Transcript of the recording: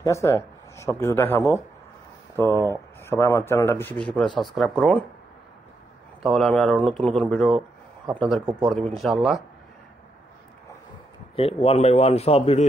ঠিক আছে, সব কিছু দেখাবো। তো সবাই আমার চ্যানেলটা বেশি বেশি করে সাবস্ক্রাইব করুন, তাহলে আমি আরও নতুন নতুন ভিডিও আপনাদেরকে উপহার দেবো ইনশাআল্লাহ। One by one সব ভিডিও।